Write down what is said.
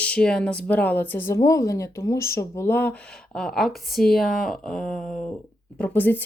Ще назбирала це замовлення, тому що була акція, пропозиція.